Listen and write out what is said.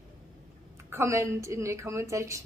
Comment in the comment section.